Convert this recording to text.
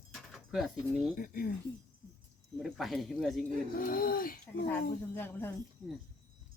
เพื่อสิ่งนี้ ไม่ได้ไปเพื่อสิ่งอื่น อธิษฐานบุญสมเรื่องกับเทิง